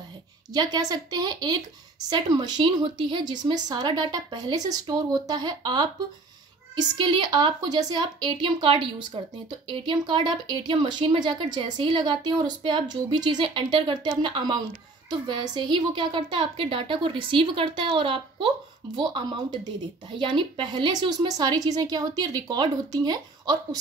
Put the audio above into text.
है, या कह सकते हैं एक सेट मशीन होती है जिसमें सारा डाटा पहले से स्टोर होता है। आप इसके लिए आपको जैसे आप ATM card use करते हैं तो एटीएम कार्ड आप एटीएम मशीन में जाकर जैसे ही लगाते हैं और उस पर आप जो भी चीज़ें एंटर करते हैं अपना अमाउंट, तो वैसे ही वो क्या करता है, आपके डाटा को रिसीव करता है और आपको वो अमाउंट दे देता है। यानी पहले से उसमें सारी चीज़ें क्या होती है, रिकॉर्ड होती हैं और।